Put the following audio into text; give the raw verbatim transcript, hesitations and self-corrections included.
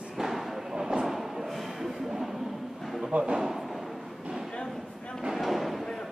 Det var det. En, en, en, en.